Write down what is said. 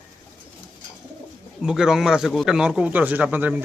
বুকে রং মারা আছে কবুতর, নর কবুতর আছে, সেটা আপনাদের আমি।